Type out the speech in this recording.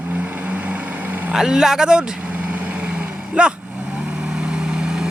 Ala ka tod. La.